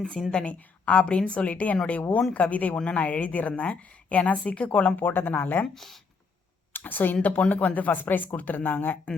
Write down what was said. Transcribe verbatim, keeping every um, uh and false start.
சிந்தனை அப்படின்னு சொல்லிட்டு என்னுடைய ஓன் கவிதை ஒன்று நான் எழுதியிருந்தேன். ஏன்னா சிக்கு கோலம் போட்டதுனால. ஸோ இந்த பொண்ணுக்கு வந்து ஃபஸ்ட் ப்ரைஸ் கொடுத்துருந்தாங்க.